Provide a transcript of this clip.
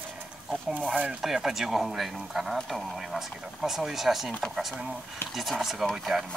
ここも入るとやっぱり15分ぐらいいるんかなと思いますけど、そういう写真とかそういう実物が置いてあります。